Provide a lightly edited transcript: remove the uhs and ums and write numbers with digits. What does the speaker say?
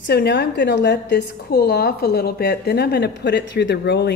So now I'm going to let this cool off a little bit. Then I'm going to put it through the rolling